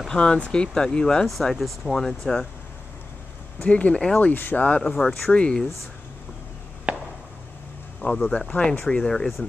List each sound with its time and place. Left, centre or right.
0.1 s speech: centre
1.2 s speech: centre
1.9 s speech: centre
3.6 s speech: left
3.9 s speech: centre
4.2 s speech: left
4.6 s speech: left
4.9 s speech: centre
5.3 s speech: centre
6.9 s a sound: right
8.3 s speech: left